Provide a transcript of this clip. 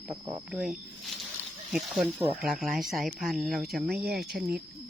ประกอบด้วย เห็ดโคนปลวกหลากหลายสายพันธุ์ เราจะไม่แยกชนิด